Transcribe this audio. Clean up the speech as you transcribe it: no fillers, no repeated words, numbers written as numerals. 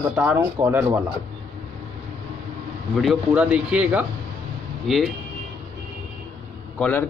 बता रहा हूँ कॉलर वाला। वीडियो पूरा देखिएगा। ये कॉलर।